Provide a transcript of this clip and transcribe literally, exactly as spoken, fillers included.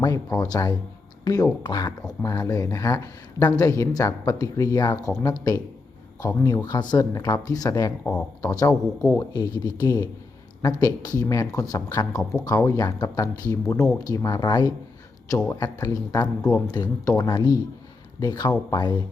ไม่พอใจเกลี้ยวกล่อดออกมาเลยนะฮะ ดังจะเห็นจากปฏิกิริยาของนักเตะ ของนิวคาสเซิลนะครับที่แสดงออกต่อเจ้าฮูโก้เอกิติเก้ นักเตะ key man คนสำคัญของพวกเขาอย่างกัปตันทีมบูโน่กีมาไร โจแอตทลิงตันรวมถึงโตนาลี ได้เข้าไป